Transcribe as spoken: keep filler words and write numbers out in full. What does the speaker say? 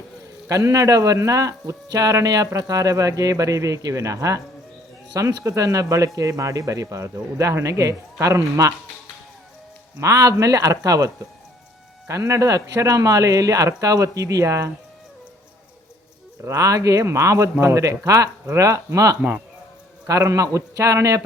ಕನ್ನಡವನ್ನು ಉಚ್ಚಾರಣೆಯ ಪ್ರಕಾರವಾಗಿಯೇ ಬರೀಬೇಕೇ ವಿನಃ ಸಂಸ್ಕೃತನ ಬಳಕೆ ಮಾಡಿ ಬರೀಬಾರ್ದು. ಉದಾಹರಣೆಗೆ ಕರ್ಮ, ಮಾ ಆದಮೇಲೆ ಅರ್ಕಾವತ್ತು. ಕನ್ನಡದ ಅಕ್ಷರಮಾಲೆಯಲ್ಲಿ ಅರ್ಕಾವತ್ತು ಇದೆಯಾ? ರಾಗೆ ಮಾವತ್ ಬಂದರೆ ಕ ರ ಮ ಮ. ಕರ್ಮ ಉಚ್ಚಾರಣೆಯ.